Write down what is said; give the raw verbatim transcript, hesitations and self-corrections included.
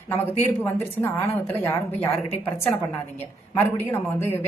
நமக்கு தீர்ப்பு வந்துருச்சுன்னு ஆணவத்துல யாரும் போய் யாருக்கிட்டையும் பிரச்சனை பண்ணாதீங்க. மறுபடியும் நம்ம வந்து.